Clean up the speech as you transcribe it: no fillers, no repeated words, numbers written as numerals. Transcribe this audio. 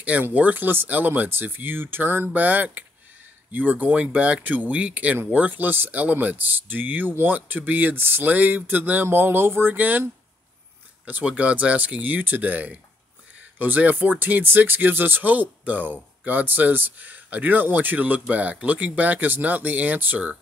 And worthless elements. If you turn back, you are going back to weak and worthless elements. Do you want to be enslaved to them all over again? That's what God's asking you today. Hosea 14:6 gives us hope, though. God says, I do not want you to look back. Looking back is not the answer.